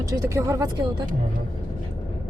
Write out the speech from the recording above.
Czyli takiego chorwackiego, tak? Aha.